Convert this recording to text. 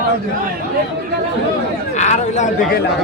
আর ওইলা দেখে।